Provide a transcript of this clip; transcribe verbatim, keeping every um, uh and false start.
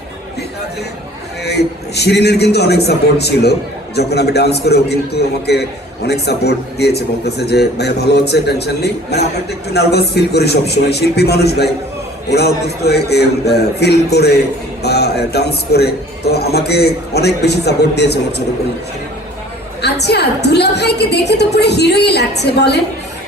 এটা যে এই, শিরিনের কিন্তু অনেক সাপোর্ট ছিল। যখন আমি ডান্স করে, ও কিন্তু আমাকে অনেক সাপোর্ট দিয়েছে, বলতেছে যে ভাইয়া ভালো হচ্ছে, টেনশন নেই। মানে আমার তো একটু নার্ভাস ফিল করি সবসময়, শিল্পী মানুষ ভাই, ওরা অভ্যস্ত ফিল করে বা ডান্স করে, তো আমাকে অনেক বেশি সাপোর্ট দিয়েছে আমার ছোট বোন। আচ্ছা, দুলা ভাইকে দেখে তো পুরো হিরোই লাগছে, বলেন।